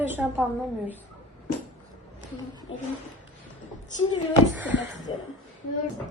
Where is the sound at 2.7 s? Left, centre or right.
Centre.